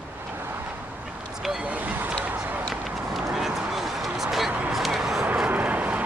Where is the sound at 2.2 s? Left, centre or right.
Right.